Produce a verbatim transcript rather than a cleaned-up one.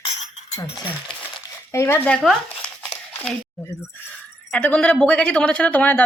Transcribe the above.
আচ্ছা, এইবার দেখো, এই শুধু এতক্ষণ ধরে বকে গেছি তোমাদের সাথে, তোমার।